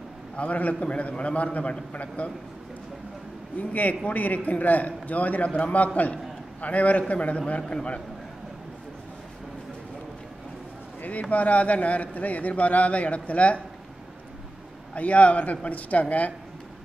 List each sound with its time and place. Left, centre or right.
0.4 s a man's voice: left
3.5 s a man's voice: left
11.0 s a man's voice: left
15.0 s a man's voice: left